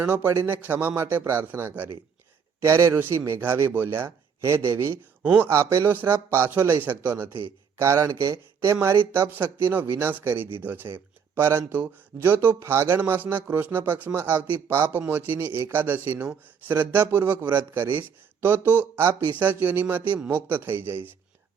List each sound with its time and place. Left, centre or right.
0.3 s speech: right
2.6 s speech: right
5.2 s speech: centre
5.5 s speech: right
7.8 s speech: right
8.3 s speech: right